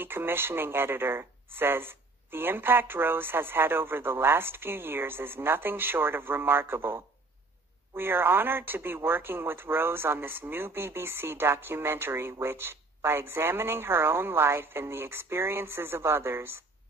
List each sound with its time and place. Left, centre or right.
0.0 s speech: right